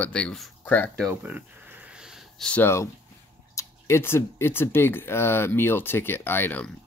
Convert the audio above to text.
What they've cracked open. So it's a big meal ticket item.